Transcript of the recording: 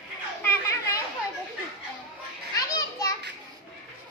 पापा, हमारे फोटो खींचते हैं। अरे।